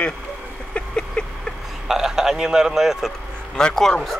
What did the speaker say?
Они, наверное, на корм.